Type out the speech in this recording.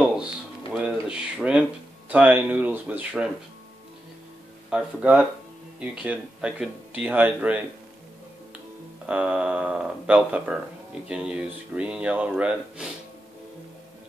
With shrimp, Thai noodles with shrimp. I forgot I could dehydrate bell pepper. You can use green, yellow, red.